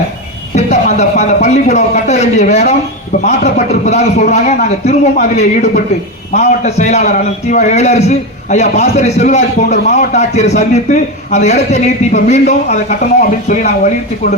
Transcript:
திட்டம் அந்த பள்ளிக்கூடம் கட்ட வேண்டிய வேடம் இப்ப மாற்றப்பட்டிருப்பதாக சொல்றாங்க. நாங்க திரும்பவும் அதிலே ஈடுபட்டு மாவட்ட செயலாளர் அண்ணன் தீவா ஏழரசு ஐயா பாசறை செல்வராஜ் போன்ற மாவட்ட ஆட்சியரை சந்தித்து அந்த இடத்தை நிறுத்தி இப்ப மீண்டும் அதை கட்டணும் அப்படின்னு சொல்லி நாங்கள் வலியுறுத்தி கொண்டு.